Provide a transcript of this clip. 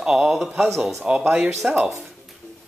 All the puzzles all by yourself.